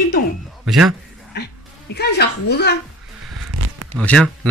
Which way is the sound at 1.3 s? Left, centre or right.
Left.